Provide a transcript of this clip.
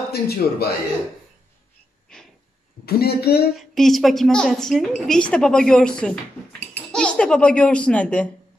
Yaptın çorbayı? Bu ne kız? Bir iç bakayım hadi Hatice'nin. Bir iç de baba görsün. İç de baba görsün hadi.